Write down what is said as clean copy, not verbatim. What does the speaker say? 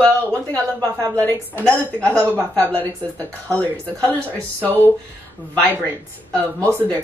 Well, one thing I love about Fabletics, another thing I love about Fabletics is the colors. The colors are so vibrant of most of their